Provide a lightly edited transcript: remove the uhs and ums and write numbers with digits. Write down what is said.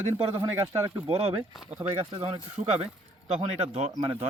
দিন পরে যখন এই গাছটা আর একটু বড় হবে অথবা এই গাছটা যখন একটু শুকাবে তখন এটা মানে।